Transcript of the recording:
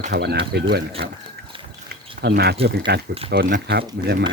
ภาวนาไปด้วยนะครับ ท่านมาเพื่อเป็นการฝึกตนนะครับไม่ได้มา